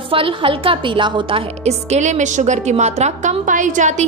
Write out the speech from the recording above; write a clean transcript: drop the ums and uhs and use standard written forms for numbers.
फल हल्का पीला होता है। इस केले में शुगर की मात्रा कम पाई जाती।